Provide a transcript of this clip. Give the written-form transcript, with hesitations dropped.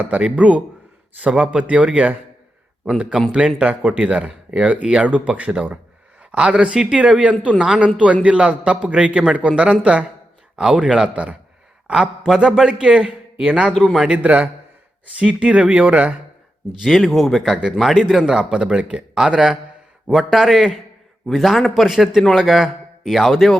ಇಬ್ಬರು ಸಭಾಪತಿಯವರಿಗೆ ಒಂದು ಕಂಪ್ಲೇಂಟ ಕೊಟ್ಟಿದ್ದಾರೆ ಎರಡೂ ಪಕ್ಷದವರು. ಆದ್ರೆ ಸಿ.ಟಿ. ರವಿ ಅಂತೂ ನಾನಂತೂ ಅಂದಿಲ್ಲ, ಅದು ತಪ್ಪು ಗ್ರಹಿಕೆ ಮಾಡ್ಕೊಂಡಾರಂತ ಅವ್ರು ಹೇಳತ್ತಾರ. ಆ ಪದ ಬಳಕೆ ಏನಾದರೂ ಮಾಡಿದ್ರೆ ಸಿ.ಟಿ. ರವಿಯವರ ಜೈಲಿಗೆ ಹೋಗ್ಬೇಕಾಗ್ತೈತೆ ಮಾಡಿದ್ರಿ ಅಂದ್ರೆ ಆ ಪದ ಬಳಕೆ. ಆದ್ರೆ ಒಟ್ಟಾರೆ ವಿಧಾನ ಪರಿಷತ್ತಿನೊಳಗೆ ಯಾವುದೇ.